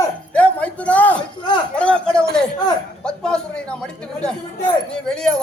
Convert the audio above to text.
டே மைத்துனா, பரம கடவுளே, பத்மாசுரனை நான் மடித்து விட்டேன், நீ வெளியே.